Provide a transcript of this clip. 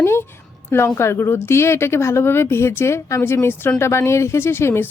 লঙ্কার গুঁড়ো দিয়ে এটাকে ভালোভাবে ভেজে আমি যে মিশ্রণটা বানিয়ে রেখেছি সেই মিশ্রণ।